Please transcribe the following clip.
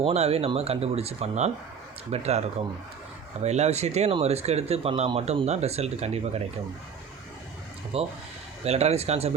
ஓனாகவே நம்ம கண்டுபிடிச்சி பண்ணால் பெட்டராக இருக்கும். அப்போ எல்லா விஷயத்தையும் நம்ம ரிஸ்க் எடுத்து பண்ணால் மட்டும்தான் ரிசல்ட் கண்டிப்பாக கிடைக்கும். அப்போது எலக்ட்ரானிக்ஸ் கான்செப்ட்.